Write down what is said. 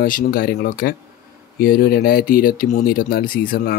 കാര്യങ്ങളൊക്കെ ഈ ഒരു 2023-24 സീസണിലാണ്.